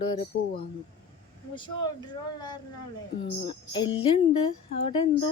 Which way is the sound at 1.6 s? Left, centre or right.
Centre.